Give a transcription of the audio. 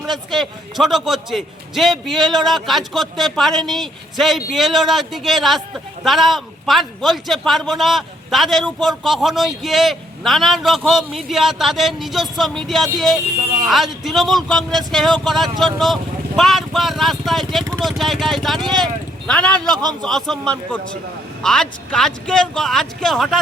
কংগ্রেসকে ছোট করছে। যে বিএলওরা কাজ করতে পারেনি সেই বিএলওরার দিকে রাস্তা তারা বলছে পারবো না, তাদের উপর কখনোই গিয়ে নানান রকম মিডিয়া, তাদের নিজস্ব মিডিয়া দিয়ে আজ তৃণমূল কংগ্রেসকে হেয় করার জন্য বারবার রাস্তায় যে কোনো জায়গায় দাঁড়িয়ে নানান রকম অসম্মান করছে। আজকে হঠাৎ।